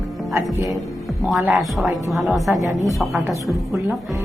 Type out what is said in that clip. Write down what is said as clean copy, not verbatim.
আজকে মহালয়ার সবাইকে ভালোবাসা জানিয়ে সকালটা শুরু করলাম।